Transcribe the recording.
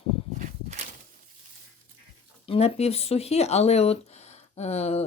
Напівсухі, але от.